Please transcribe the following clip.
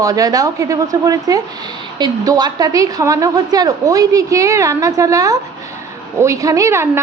অজয়দাও খেতে বসে পড়েছে। এই দোয়ারটাতেই খাওয়ানো হচ্ছে, আর ওই দিকে রান্না চালা, ওইখানেই রান্না।